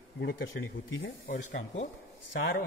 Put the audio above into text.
गुणोत्तर श्रेणी होती है और इसका हमको सार।